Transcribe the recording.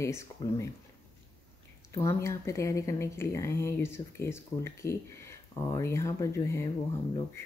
School में। तो हम यहाँ पे तैयारी करने के लिए आए हैं यूसुफ के स्कूल की, और यहाँ पर जो है वो हम लोग।